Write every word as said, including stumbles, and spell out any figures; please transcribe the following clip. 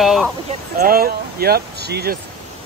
Oh, All we get the oh, yep, she just